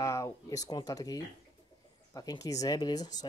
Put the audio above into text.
Esse contato aqui, pra quem quiser, beleza? Só